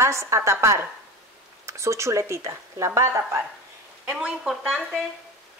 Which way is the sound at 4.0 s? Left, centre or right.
Centre.